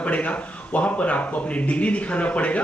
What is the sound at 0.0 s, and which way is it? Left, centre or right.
A man's voice, left.